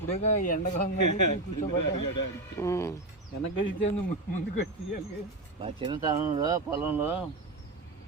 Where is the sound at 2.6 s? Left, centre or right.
Centre.